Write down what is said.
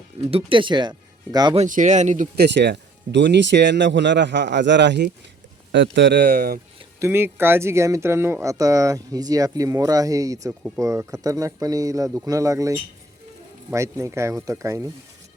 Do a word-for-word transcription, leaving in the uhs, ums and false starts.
दुभत्या शेळ्या, गाभण शेळ्या आणि दुभत्या शेळ्या दोन्ही शेळ्यांना होणारा हा आजार आहे. अ, तर अ, तुम्ही काळजी घ्या मित्रांनो. आता ही जी आपली मोरा आहे, हिचं खूप अ, खतरनाकपणे हिला दुखणं लागलं आहे. माहीत नाही काय होतं काय नाही.